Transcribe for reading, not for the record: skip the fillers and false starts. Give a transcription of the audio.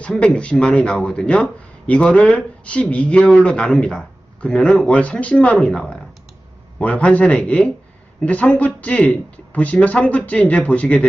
360만 원이 나오거든요. 이거를 12개월로 나눕니다. 그러면은 월 30만 원이 나와요. 월 환산액이. 근데 3구찌 보시면 3구찌 이제 보시게.